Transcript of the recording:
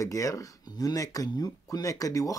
Guiers, ñu nekk ñu ku nekk di wax.